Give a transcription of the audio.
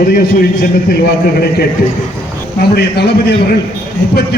உதயசூரியன் சின்னத்தில் வாக்குகளை கேட்டு நம்முடைய தளபதி அவர்கள் 30.